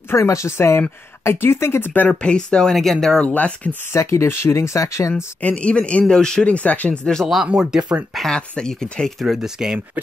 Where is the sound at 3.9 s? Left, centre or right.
Left.